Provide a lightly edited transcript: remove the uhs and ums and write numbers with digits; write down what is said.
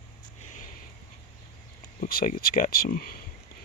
Looks like it's got some